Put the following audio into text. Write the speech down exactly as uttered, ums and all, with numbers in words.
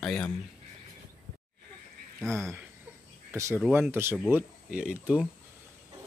Ayam. Nah, keseruan tersebut yaitu.